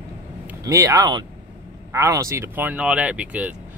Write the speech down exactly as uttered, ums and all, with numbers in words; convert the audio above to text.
Me, I don't, I don't see the point in all that because